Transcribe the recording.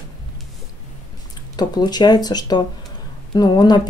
То получается, что, ну, он